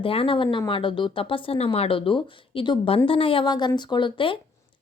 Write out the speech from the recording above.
ಧ್ಯಾನವನ್ನು ಮಾಡೋದು, ತಪಸ್ಸನ್ನು ಮಾಡೋದು, ಇದು ಬಂಧನ ಯಾವಾಗ ಅನ್ಸ್ಕೊಳ್ಳುತ್ತೆ?